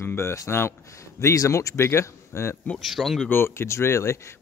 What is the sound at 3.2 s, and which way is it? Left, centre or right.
Speech, left.